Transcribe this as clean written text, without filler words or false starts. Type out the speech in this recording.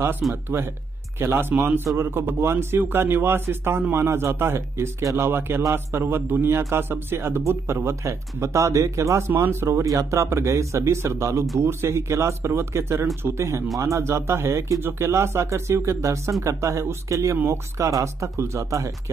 खास महत्व है। कैलाश मानसरोवर को भगवान शिव का निवास स्थान माना जाता है। इसके अलावा कैलाश पर्वत दुनिया का सबसे अद्भुत पर्वत है। बता दें, कैलाश मानसरोवर यात्रा पर गए सभी श्रद्धालु दूर से ही कैलाश पर्वत के चरण छूते हैं। माना जाता है कि जो कैलाश आकर शिव के दर्शन करता है उसके लिए मोक्ष का रास्ता खुल जाता है।